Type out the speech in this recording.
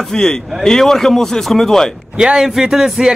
Iyo warka Muuse isku mid waaye. Yaa infiitada siiya.